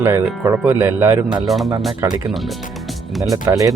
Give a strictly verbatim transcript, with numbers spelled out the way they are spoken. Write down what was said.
കുഴപ്പമില്ല, എല്ലാവരും നല്ലോണം തന്നെ കളിക്കുന്നുണ്ട്. ഇന്നലെ തലേന്ന്.